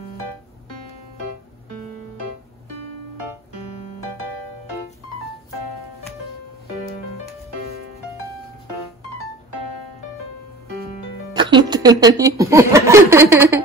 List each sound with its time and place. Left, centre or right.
3.6 s music: centre
11.3 s speech: centre